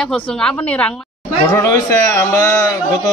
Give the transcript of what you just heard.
Chwng aboni rang. ঘটনা হয়েছে, আমরা গত